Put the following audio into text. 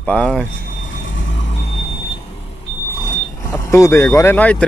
Rapaz. Tá tudo aí, agora é nós três.